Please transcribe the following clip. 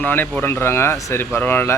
நானே போடுறேன்றாங்க. சரி பரவாயில்ல.